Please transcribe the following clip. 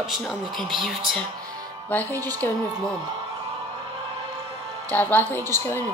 Watching it on the computer. Why can't you just go in with Mum? Dad, why can't you just go in with